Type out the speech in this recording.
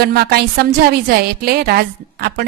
જીવનમાં કાંઈ સમજાવી જાય એટલે રાજ આપણે.